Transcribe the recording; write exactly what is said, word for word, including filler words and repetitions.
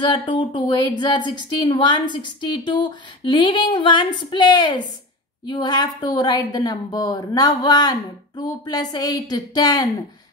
Are two, two eights are sixteen, one sixty-two. Leaving ones place, you have to write the number. Now one, two plus eight, ten.